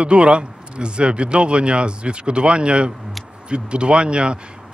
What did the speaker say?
Процедура з відновлення, з відшкодування, відбудування.